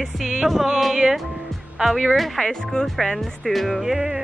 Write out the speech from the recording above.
See, Hello. We were high school friends too. Yeah.